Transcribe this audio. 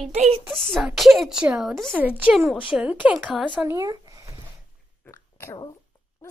This is a kid show. This is a general show. You can't cuss on here.